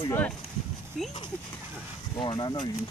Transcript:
We go. Lauren, I know you can.